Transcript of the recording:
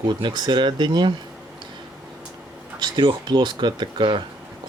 Кутник всередині. Чотирьохплоска така.